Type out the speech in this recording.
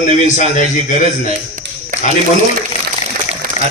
नवीन सांगायची गरज नाही आणि म्हणून.